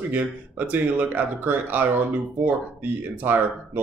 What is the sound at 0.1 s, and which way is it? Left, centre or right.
Speech, right.